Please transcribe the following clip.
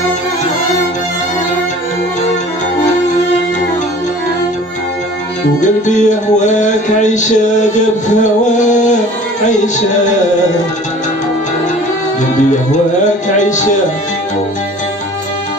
وقلبي يهواك عيشة دب في هواك عيشة، قلبي يهواك عيشة.